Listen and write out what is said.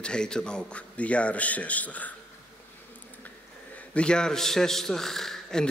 Het heet dan ook de jaren 60. De jaren 60 en de